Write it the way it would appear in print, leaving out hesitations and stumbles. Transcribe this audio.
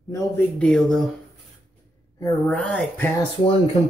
No big deal though. All right, pass one complete.